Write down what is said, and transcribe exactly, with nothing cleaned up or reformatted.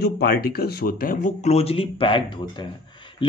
जो पार्टिकल्स होते हैं वो क्लोजली पैक्ड होते हैं।